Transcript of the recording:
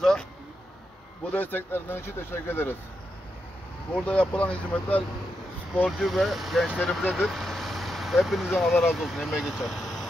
Bu desteklerinden için teşekkür ederiz. Burada yapılan hizmetler sporcu ve gençlerimizedir. Hepinizden Allah razı olsun. Emeği geçen.